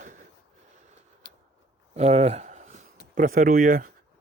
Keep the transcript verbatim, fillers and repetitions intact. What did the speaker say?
E, preferuję.